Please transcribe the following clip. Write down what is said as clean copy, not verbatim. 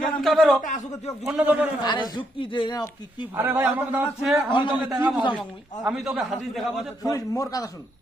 কাফের হোক, অন্য ধর্মের। আরে যুক্তি দে না, কি কি? আরে ভাই, আমার কথা হচ্ছে আমি তোকে দেখাবো হাদিস। আমি তোকে হাদিস দেখাবো যে শুনিস, মোর কথা শুন।